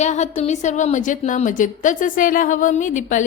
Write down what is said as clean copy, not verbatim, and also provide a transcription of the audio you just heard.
आहात तुम्ही सर्व? मजेत ना? मजेतच असायला हवं. मी दीपाली.